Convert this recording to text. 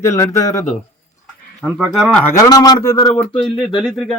ನಡೀತಾ ಇರೋದು. ನನ್ನ ಪ್ರಕಾರ ಹಗರಣ ಮಾಡ್ತಿದ್ದಾರೆ ಹೊರತು ಇಲ್ಲಿ ದಲಿತರಿಗೆ.